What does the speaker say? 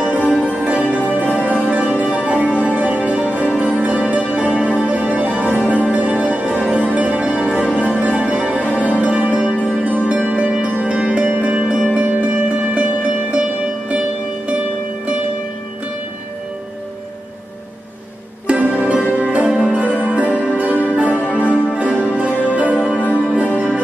(no speech)